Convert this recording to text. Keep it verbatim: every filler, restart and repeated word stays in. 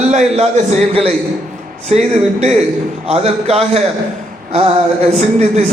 இல்லாத செயல்களை செய்துவிட்டு அதற்காக சிந்தித்து.